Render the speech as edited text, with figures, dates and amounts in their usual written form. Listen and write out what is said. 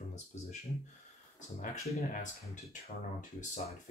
From this position. So I'm actually going to ask him to turn onto his side.